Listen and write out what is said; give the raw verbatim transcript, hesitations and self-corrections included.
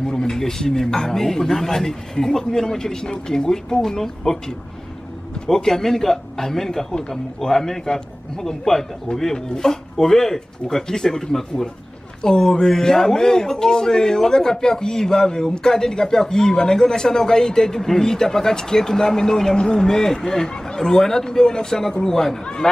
Murume ningeshine mwana. Upo nambani. Kumba kuyo na macholi shine ukengo ulipo uno. Okay. Okay, America America hoka mu America mhoga mkwata obe obe ukakise kuti makura. Obe ame obe obe kapia kuyiba be umkade ndikapia kuyiba nange unashana ukaita tu kuita pakati ketu name no nyamurume. Ruwana tumbe ona kusana kuruwana.